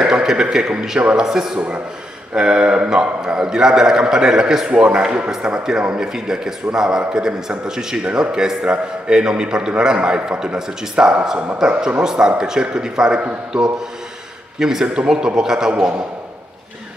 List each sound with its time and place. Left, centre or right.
0.0 s a man's voice: centre